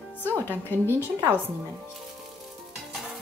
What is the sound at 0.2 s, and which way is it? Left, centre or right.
Speech, left.